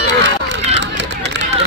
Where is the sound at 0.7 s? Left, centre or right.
Right.